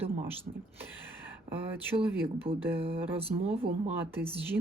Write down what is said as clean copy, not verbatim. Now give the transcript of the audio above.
Домашні. Чоловік буде розмову мати з жінкою.